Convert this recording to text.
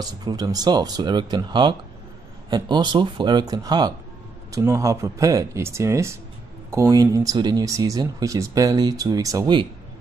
To prove themselves to Erik ten Hag, and also for Erik ten Hag to know how prepared his team is going into the new season, which is barely 2 weeks away.